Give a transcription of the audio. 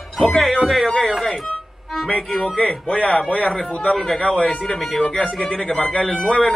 Ok. Me equivoqué. Voy a refutar lo que acabo de decir. Me equivoqué, así que tiene que marcar el 9.